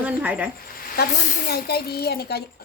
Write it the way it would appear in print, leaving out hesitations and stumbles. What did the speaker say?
เงินไผได กับเงินผู้ใหญ่ใจดี อันนี้ก็